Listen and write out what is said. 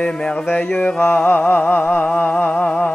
S'émerveillera.